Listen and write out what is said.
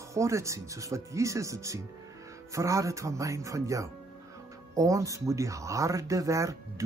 God dit sien, soos wat Jesus dit sien, vra dit van my en van jou. Ons moet die harde werk doen.